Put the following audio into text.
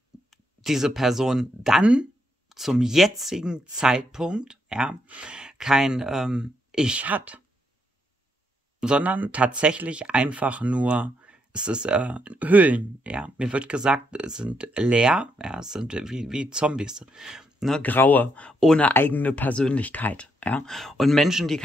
Diese Person dann zum jetzigen Zeitpunkt, ja, kein Ich hat, sondern tatsächlich einfach nur, es ist Hüllen, ja. Mir wird gesagt, es sind leer, ja, es sind wie Zombies, ne, graue, ohne eigene Persönlichkeit, ja. Und Menschen, die